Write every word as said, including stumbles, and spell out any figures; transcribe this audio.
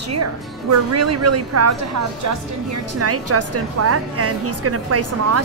Year. We're really, really proud to have Justin here tonight, Justin Plett, and he's going to play some awesome.